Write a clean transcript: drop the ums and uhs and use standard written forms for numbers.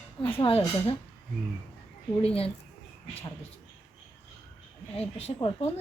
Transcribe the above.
മാസമായോ ചേട്ടാ കൂടി ഞാൻ ഛർദ്ദിച്ചു. പക്ഷെ കുഴപ്പമൊന്നും.